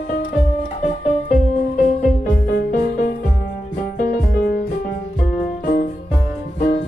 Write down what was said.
(no speech)